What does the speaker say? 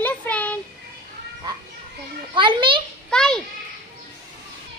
Hello friend, call me kite.